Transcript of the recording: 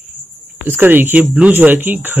इसका देखिए ब्लू जो है कि।